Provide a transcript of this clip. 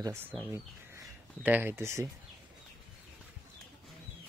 রাস্তা আমি দেখাইতেছি।